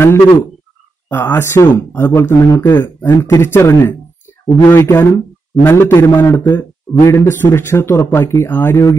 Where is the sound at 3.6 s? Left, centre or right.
Left.